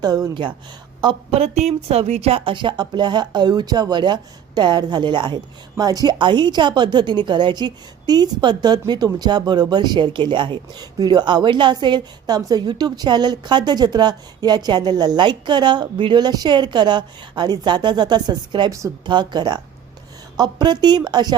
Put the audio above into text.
तळून घ्या. अप्रतिम चवीच्या अशा आपल्या ह्या अळूच्या वड्या तयार झालेल्या आहेत. माझी आई ज्या पद्धतीने करायची तीच पद्धत मी तुमच्याबरोबर शेअर केली आहे. व्हिडिओ आवडला असेल तर आमचं यूट्यूब चॅनल खाद्यजत्रा या चॅनलला लाईक करा, व्हिडिओला शेअर करा आणि जाता जाता सबस्क्राईबसुद्धा करा. अप्रतिम अशा.